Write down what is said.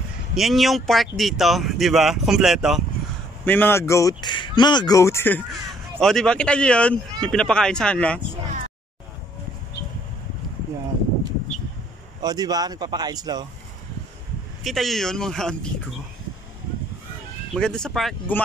Yan yung park dito, di ba? Kompleto. May mga goat. Mga goat. O, di ba? Kita niyo yun? May pinapakain sa kanila. Yan. O, di ba? Nagpapakain sila, oh. Kita niyo yun, mga amigo. Maganda sa park.